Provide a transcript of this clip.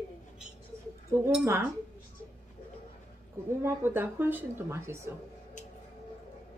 고구마보다 훨씬 더 맛있어.